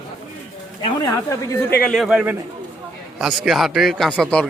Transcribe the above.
এখনই হাতে হাতে কিছু টাকা নিয়ে পারবে না। আজকে হাটে কাঁচা তরকারি।